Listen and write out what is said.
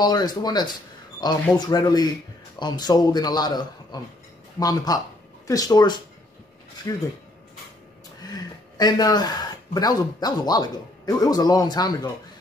It's the one that's most readily sold in a lot of mom and pop fish stores. Excuse me. And but that was a while ago. It was a long time ago.